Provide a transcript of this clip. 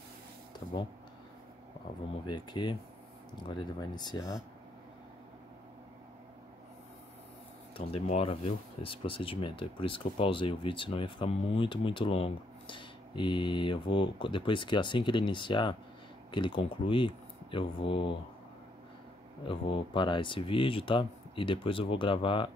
Tá bom? Ó, vamos ver aqui. Agora ele vai iniciar. Então demora, viu, esse procedimento. É por isso que eu pausei o vídeo, senão ia ficar muito, muito longo. E eu vou, depois que assim que ele iniciar, que ele concluir, eu vou parar esse vídeo, tá? E depois eu vou gravar.